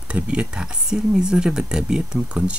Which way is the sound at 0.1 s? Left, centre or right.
Centre.